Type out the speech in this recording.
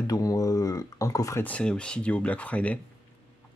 Dont un coffret de série aussi lié au Black Friday.